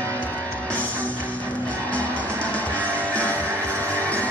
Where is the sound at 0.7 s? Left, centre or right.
Centre.